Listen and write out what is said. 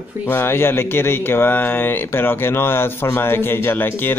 Bueno, ella le quiere y que va, pero que no de la forma de que ella la quiere.